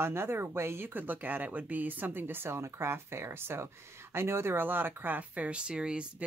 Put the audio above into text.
Another way you could look at it would be something to sell in a craft fair. So I know there are a lot of craft fair series.